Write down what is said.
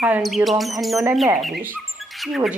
نديروهم حنونه معليش لوجه.